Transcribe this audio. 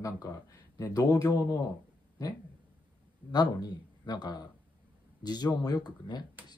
なんかね、同業のね、なのに、なんか事情もよくね、